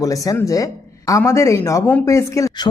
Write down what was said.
বলেছেন যে আমাদের এই নবম পে স্কেল।